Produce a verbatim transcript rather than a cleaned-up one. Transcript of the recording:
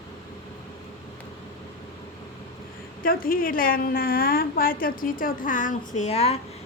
เจ้าที่แรงนะไหว้เจ้าที่เจ้าทางเสีย